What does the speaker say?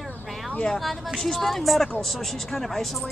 Around a lot of other She's been in medical, so she's kind of isolated.